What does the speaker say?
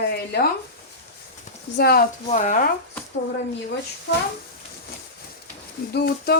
Еля. The Outwear, 100 грамівочка. Дута.